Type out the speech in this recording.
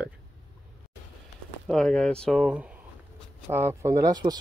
Alright guys, so from the last